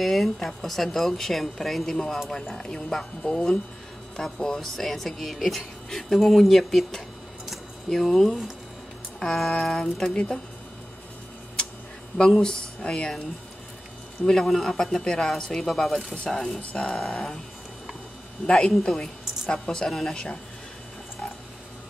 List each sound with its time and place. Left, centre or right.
0.0 s speech: centre
7.4 s a sound: centre
9.2 s speech: centre
12.4 s speech: centre
14.2 s speech: centre
18.7 s a woman's voice: centre